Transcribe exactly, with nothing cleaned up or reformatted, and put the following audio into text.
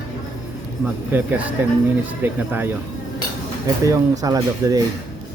Mag-first ten minutes break na tayo. Ito yung salad of the day.